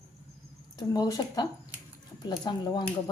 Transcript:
तुम्ही बघू शकता आपलं चांगलं वांगं.